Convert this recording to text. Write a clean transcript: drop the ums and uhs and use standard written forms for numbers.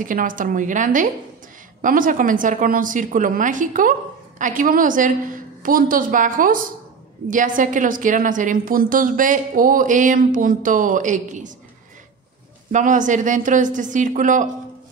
Que no va a estar muy grande. Vamos a comenzar con un círculo mágico. Aquí vamos a hacer puntos bajos, ya sea que los quieran hacer en puntos B o en punto X. Vamos a hacer dentro de este círculo.